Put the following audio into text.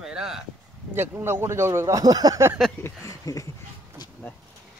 Vậy đó. Giật cũng đâu có vô được đâu. Đây.